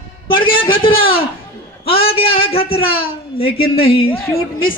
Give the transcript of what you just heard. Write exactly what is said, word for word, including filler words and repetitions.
पड़ गया खतरा, आ गया है खतरा, लेकिन नहीं, शूट मिस।